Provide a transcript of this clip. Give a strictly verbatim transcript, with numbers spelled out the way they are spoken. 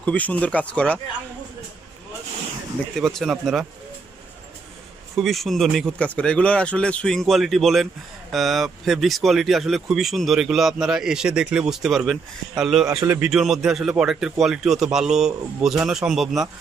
খুবই সুন্দর কাজ করা, দেখতে পাচ্ছেন আপনারা, খুবই সুন্দর নিখুঁত কাজ করা। এগুলোর আসলে সুইং কোয়ালিটি বলেন, ফেব্রিক্স কোয়ালিটি আসলে খুবই সুন্দর। এগুলো আপনারা এসে দেখলে বুঝতে পারবেন। আসলে ভিডিওর মধ্যে আসলে প্রোডাক্টের কোয়ালিটি অত ভালো বোঝানো সম্ভব না।